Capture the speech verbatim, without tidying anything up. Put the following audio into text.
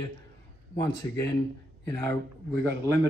Once again, you know, we've got a limited.